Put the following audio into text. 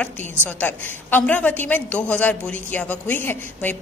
300 तक। अमरावती में 2000 बोरी की आवक हुई है। वहीं।